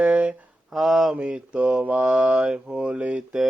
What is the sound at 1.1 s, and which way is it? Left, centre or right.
Mantra, right.